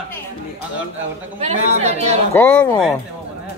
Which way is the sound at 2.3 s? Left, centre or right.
Centre.